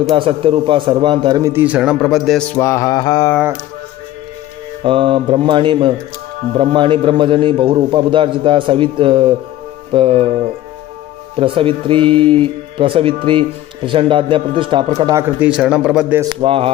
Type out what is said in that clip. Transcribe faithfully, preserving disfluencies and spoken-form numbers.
ಸತ್ಯರೂಪ ಸರ್ವಾಂತರ್ಮಿತಿ ಶರಣಂ ಪ್ರಪದ್ಯೆ ಸ್ವಾಹಾ. ಬ್ರಹ್ಮಾಣಿ ಬ್ರಹ್ಮಾಣಿ ಬ್ರಹ್ಮಜನಿ ಬಹುರೂಪ ಬುಧಾರ್ಜಿತ ಸವಿತ್ ಪ್ರಸವಿತ್ರಿ ಪ್ರಸವಿತ್ರಿ ಪ್ರಚಂಡಾಜ್ಞ ಪ್ರತಿಷ್ಠಾ ಪ್ರಕಟಾಕೃತಿ ಶರಣಂ ಪ್ರಪದ್ಯೆ ಸ್ವಾಹ.